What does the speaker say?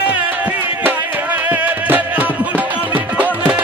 تھی ڳئے، چیتا بھل پوندی ڈھولے